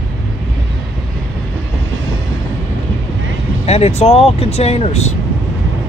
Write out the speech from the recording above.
And it's all containers.